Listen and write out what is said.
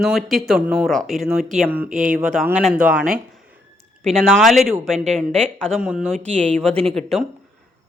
290-ഓ 270-ഓ അങ്ങനെ എന്തോ ആണ്. പിന്നെ 4 രൂപേന്റെ ഉണ്ട്, അത് 370-ന് കിട്ടും.